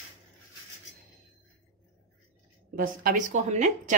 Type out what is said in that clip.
बस अब इसको हमने।